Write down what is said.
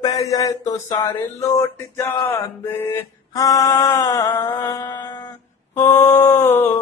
पै जाए तो सारे लोट जांदे। हाँ हो।